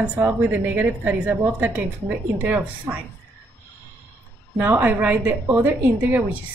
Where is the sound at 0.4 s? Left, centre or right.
Right.